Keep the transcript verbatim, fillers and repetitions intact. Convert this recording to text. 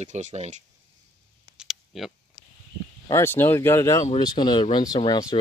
Close range. Yep. All right, so now we've got it out and we're just gonna run some rounds through.